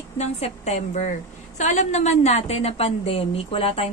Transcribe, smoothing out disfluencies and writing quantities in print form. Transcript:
Ng September. So, alam naman natin na pandemic, wala tayong